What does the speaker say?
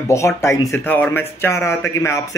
बहुत टाइम से था और मैं चाह रहा था कि मैं आपसे।